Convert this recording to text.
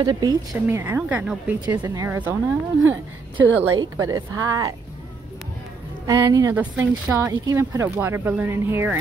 The beach, I mean, I don't got no beaches in Arizona to the lake, but it's hot. And you know, the slingshot, you can even put a water balloon in here.